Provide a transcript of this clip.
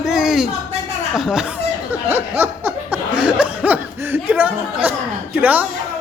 কিরা কিরা?